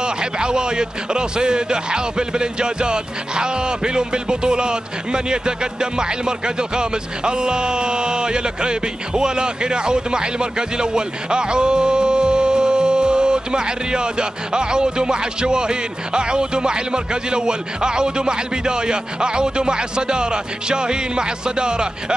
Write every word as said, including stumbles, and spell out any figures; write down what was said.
صاحب عوايد، رصيد حافل بالإنجازات، حافل بالبطولات. من يتقدم مع المركز الخامس؟ الله يا الكريبي، ولكن أعود مع المركز الأول، أعود مع الريادة، أعود مع الشواهين، أعود مع المركز الأول، أعود مع البداية، أعود مع الصدارة، شاهين مع الصدارة.